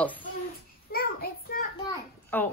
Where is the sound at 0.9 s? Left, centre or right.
Left.